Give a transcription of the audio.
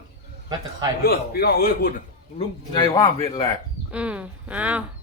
มาแต่ไข่ เด้อพี่น้องเอ้ย คุณลุงใหญ่ความเผ็ดแหละ อ้าว